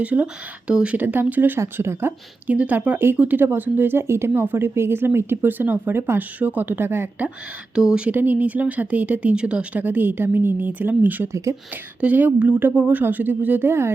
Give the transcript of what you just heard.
হয়েছিলো, তো সেটার দাম ছিল 700 টাকা। কিন্তু তারপর এই কুর্তিটা পছন্দ হয়ে যায়, এইটা আমি অফারে পেয়ে গেছিলাম 80% অফারে, 500 কত টাকা একটা। তো সেটা নিয়ে নিয়েছিলাম, সাথে এইটা 310 টাকা দিয়ে এইটা আমি নিয়ে নিয়েছিলাম মিশো থেকে। তো যাই হোক, ব্লুটা পরবো সরস্বতী পুজোতে। আর।